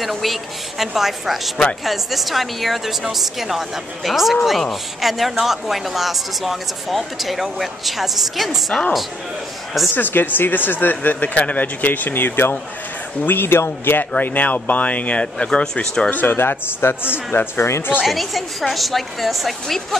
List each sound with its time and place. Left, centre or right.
0.0 s a woman's voice: centre
9.9 s speech: left
14.2 s speech: left; by 16.1 s centre
16.1 s speech: left
18.0 s a woman's voice: centre